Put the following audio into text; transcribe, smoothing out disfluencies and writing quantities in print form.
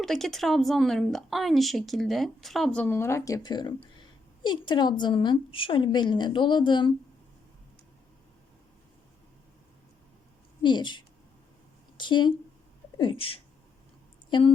Buradaki trabzanlarımı da aynı şekilde trabzan olarak yapıyorum. İlk trabzanımın şöyle beline doladım. 1, 2, 3.